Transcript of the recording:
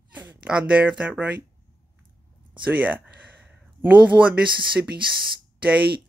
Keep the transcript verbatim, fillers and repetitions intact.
On there, if that right. So, yeah. Louisville and Mississippi State.